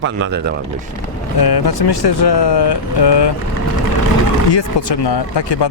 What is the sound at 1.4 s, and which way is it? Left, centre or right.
Speech, left.